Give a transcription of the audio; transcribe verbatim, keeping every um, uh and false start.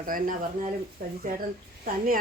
കേട്ടോ. എന്നാ പറഞ്ഞാലും സജി ചേട്ടൻ തന്നെയാണ്.